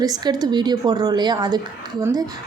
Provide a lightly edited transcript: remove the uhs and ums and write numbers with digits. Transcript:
Risk எடுத்து video போடுறோம் இல்லையா, அதுக்கு வந்து.